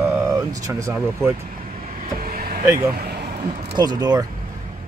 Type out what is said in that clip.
Let me just turn this on real quick. There you go. Close the door.